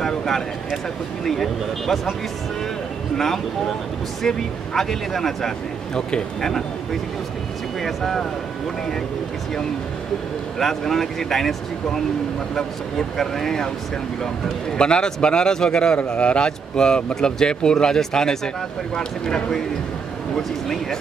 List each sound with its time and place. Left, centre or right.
0.0 s speech: centre
4.3 s speech: centre
7.8 s speech: centre
10.6 s speech: centre
13.2 s speech: centre
14.8 s speech: left